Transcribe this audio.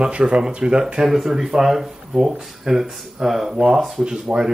Not sure if I went through that. 10 to 35 volts, and it's WAAS, which is wide